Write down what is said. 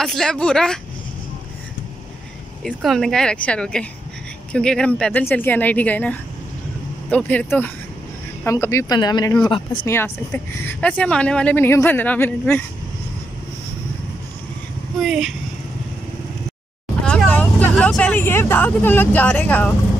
असला पूरा। इसको हमने कहा रिक्शा रोके, क्योंकि अगर हम पैदल चल के NID गए ना तो फिर तो हम कभी 15 मिनट में वापस नहीं आ सकते। वैसे हम आने वाले भी नहीं हैं 15 मिनट में। आप तुम लोग पहले ये बताओ कि तुम लोग जा रहे कहाँ हो?